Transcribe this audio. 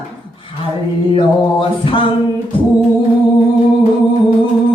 한로상구.